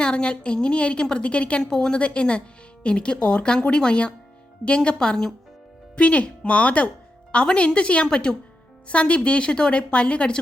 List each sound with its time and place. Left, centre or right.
0.0 s a woman's voice: centre
1.7 s a woman's voice: centre
2.0 s a woman's voice: left
6.0 s a woman's voice: left